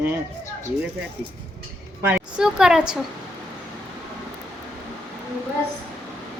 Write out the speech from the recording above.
એ વાત સાચી. શું કરો છો? બસ.